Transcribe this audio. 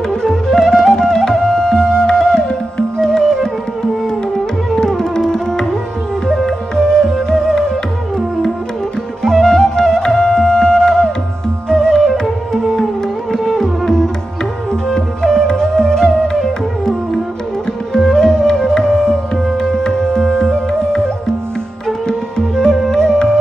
(no speech)